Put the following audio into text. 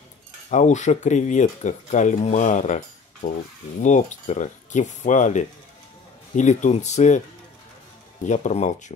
А уж о креветках, кальмарах, лобстерах, кефале или тунце я промолчу.